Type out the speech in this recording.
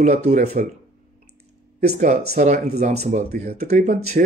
ला तूर apple इसका सारा इंतज़ाम संभालती है। तकरीबन 6